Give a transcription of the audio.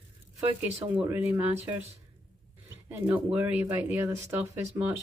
Focus on what really matters and not worry about the other stuff as much.